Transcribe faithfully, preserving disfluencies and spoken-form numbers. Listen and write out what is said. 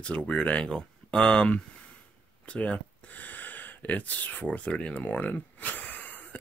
It's at a weird angle. Um, so yeah, it's four thirty in the morning.